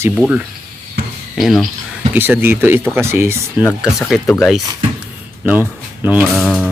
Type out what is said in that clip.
Sibol. Ayan o. Kisa dito, ito kasi is nagkasakit to guys. No? Nung